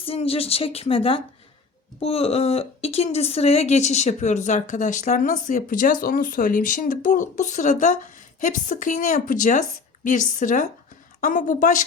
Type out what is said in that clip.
Zincir çekmeden bu ikinci sıraya geçiş yapıyoruz arkadaşlar. Nasıl yapacağız onu söyleyeyim. Şimdi bu sırada hep sık iğne yapacağız bir sıra. Ama bu baş